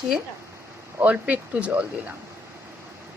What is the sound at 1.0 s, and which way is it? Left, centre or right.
Speech, right.